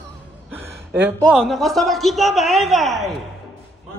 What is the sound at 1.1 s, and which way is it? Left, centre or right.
A man's voice, centre.